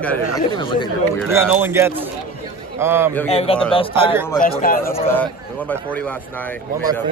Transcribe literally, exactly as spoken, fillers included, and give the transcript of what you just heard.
I can't even look at your weird We got Nolan Getz. Um, hey, we got the best cat, best cat in the world. We won by forty last night. Won by